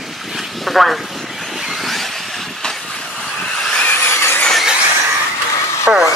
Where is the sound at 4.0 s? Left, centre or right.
Left.